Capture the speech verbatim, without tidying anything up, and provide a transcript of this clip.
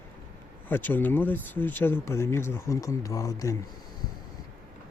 А Чорноморець, в свою чергу, переміг з рахунком два один.